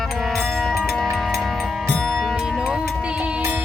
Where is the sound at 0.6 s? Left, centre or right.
Centre.